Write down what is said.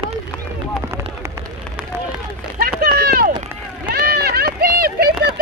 Tackle! Yeah, help him! Keep it.